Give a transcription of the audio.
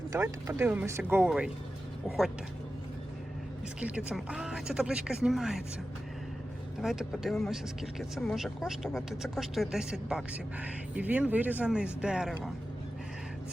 Давайте подивимося. Go away. Уходьте. І скільки це. А, ця табличка знімається. Давайте подивимося, скільки це може коштувати. Це коштує 10 баксів. І він вирізаний з дерева.